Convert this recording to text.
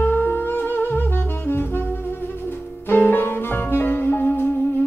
(no speech)